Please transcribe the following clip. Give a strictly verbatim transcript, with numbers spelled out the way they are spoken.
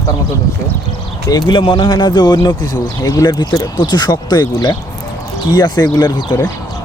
তার মতো ধরছে। এগুলো মনে হয় না যে অন্য কিছু, এগুলোর ভিতরে প্রচুর শক্ত। এগুলা কি আছে এগুলোর ভিতরে?